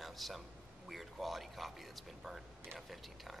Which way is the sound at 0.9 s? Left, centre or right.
Centre.